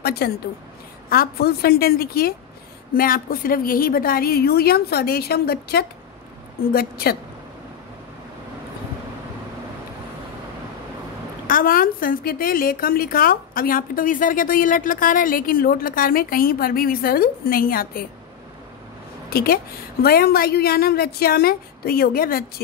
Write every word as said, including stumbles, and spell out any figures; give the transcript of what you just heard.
पचंतु। आप full sentence लिखिए, मैं आपको सिर्फ यही बता रही हूँ। यूयम स्वदेशम गच्छत गच्छत। अवाम संस्कृते लेखम लिखाओ। अब यहाँ पे तो विसर्ग है तो ये लट लकार है, लेकिन लोट लकार में कहीं पर भी विसर्ग नहीं आते, ठीक है। वयम वायुयानम रच्यामः, तो ये हो गया रच्य।